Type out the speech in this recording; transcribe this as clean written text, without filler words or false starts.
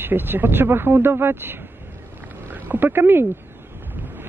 Świecie. Trzeba hołdować kupę kamieni.